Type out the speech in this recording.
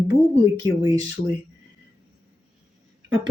Бублики вийшли. А